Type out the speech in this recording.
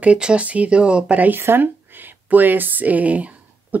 Que he hecho ha sido para Izan, pues.